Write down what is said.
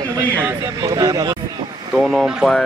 दोनों अंपायर।